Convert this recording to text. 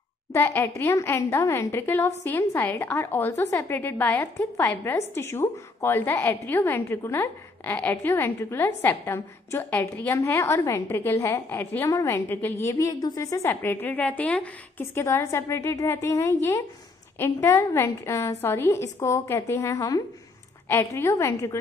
The atrium and the ventricle of same side are also separated by a thick fibrous tissue called the atrioventricular septum. जो atrium है और ventricle है, atrium और ventricle ये भी एक दूसरे से सेपरेटेड रहते हैं। किसके द्वारा सेपरेटेड रहते हैं ये? इसको कहते हैं हम एट्रियोवेंट्रिकुलर।